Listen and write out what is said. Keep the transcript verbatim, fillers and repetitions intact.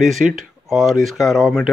Seat और इसका raw material.